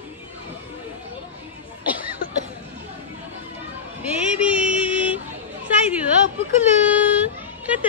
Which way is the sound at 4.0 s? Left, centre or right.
Centre.